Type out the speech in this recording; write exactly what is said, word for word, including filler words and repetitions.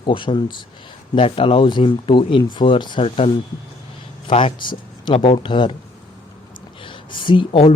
Questions that allows him to infer certain facts about her. She.